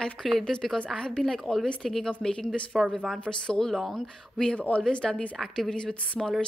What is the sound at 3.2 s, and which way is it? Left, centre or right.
Speech, left.